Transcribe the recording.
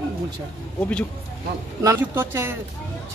বলছে আর কি। অভিযোগ। না, অভিযুক্ত হচ্ছে।